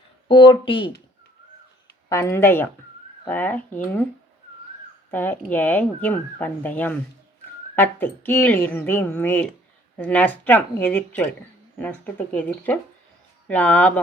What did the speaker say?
போட்டி பந்தயம். ப இன் த ய இம் பந்தயம். 10. கீழிருந்து மேல். நஷ்டம் எதிர்ச்சொல். நஷ்டத்துக்கு எதிர்ச்சொல் லாபம்.